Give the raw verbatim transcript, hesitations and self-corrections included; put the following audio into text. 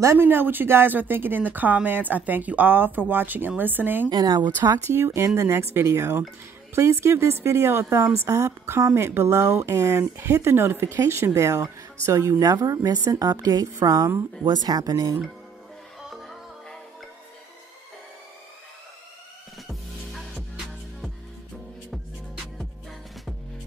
Let me know what you guys are thinking in the comments. I thank you all for watching and listening, and I will talk to you in the next video. Please give this video a thumbs up, comment below, and hit the notification bell so you never miss an update from what's happening.